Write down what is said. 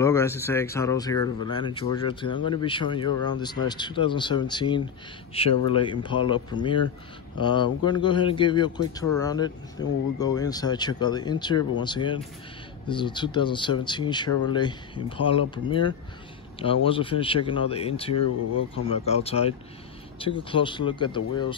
Hello guys, it's AX Autos here in Atlanta, Georgia. Today I'm going to be showing you around this nice 2017 Chevrolet Impala Premier. I'm going to go ahead and give you a quick tour around it. Then we will go inside, check out the interior. But once again, this is a 2017 Chevrolet Impala Premier. Once we finish checking out the interior, we will come back outside, take a closer look at the wheels.